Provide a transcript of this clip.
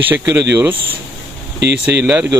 Teşekkür ediyoruz. İyi seyirler.